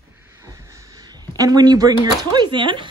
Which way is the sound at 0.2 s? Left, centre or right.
Centre.